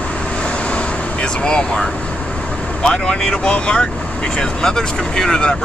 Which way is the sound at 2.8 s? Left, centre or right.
Centre.